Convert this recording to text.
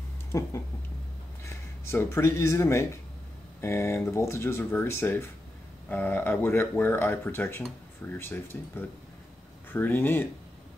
So pretty easy to make, and the voltages are very safe. I would wear eye protection for your safety, but pretty neat.